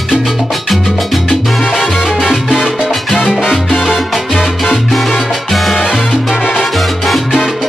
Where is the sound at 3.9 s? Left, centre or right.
Centre.